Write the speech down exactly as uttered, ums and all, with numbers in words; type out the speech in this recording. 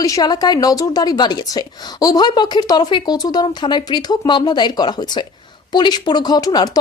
Police এলাকায় নজরদারি বাড়িয়েছে। উভয় পক্ষের তরফে কচুদরম থানায় পৃথক মামলা দায়ের করা হয়েছে। পুলিশ পুরো ঘটনার।